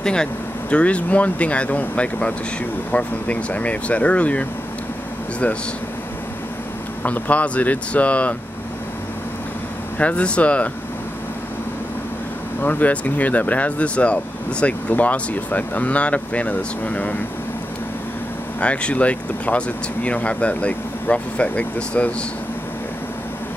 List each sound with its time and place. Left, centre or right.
0.0 s speech: centre
7.0 s speech: left
9.9 s speech: left
12.6 s speech: left
18.6 s speech: centre